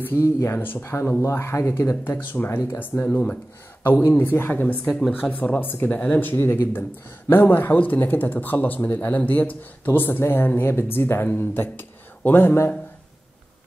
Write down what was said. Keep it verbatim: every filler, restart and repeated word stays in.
في يعني سبحان الله حاجة كده بتكسم عليك أثناء نومك، أو ان في حاجة ماسكاك من خلف الراس كده، الام شديدة جدا. مهما حاولت انك انت تتخلص من الالام ديت تبص تلاقيها ان هي بتزيد عندك، ومهما.